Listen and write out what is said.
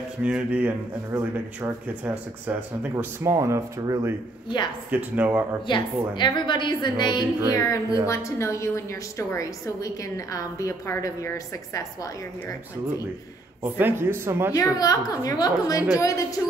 Community and really making sure our kids have success. And I think we're small enough to really get to know our people. And everybody's a name here, and we want to know you and your story so we can be a part of your success while you're here at Quincy. Absolutely. Well, thank you so much. You're welcome. You're welcome. Enjoy the tour.